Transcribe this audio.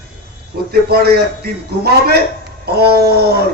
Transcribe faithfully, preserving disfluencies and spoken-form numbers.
হতে পারে একদিন ঘুমাবে আর।